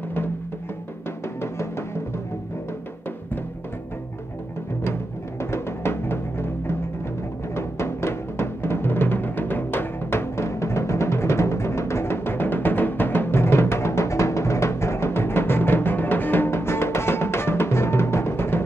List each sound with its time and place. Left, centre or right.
1.4 s music: left
5.4 s music: left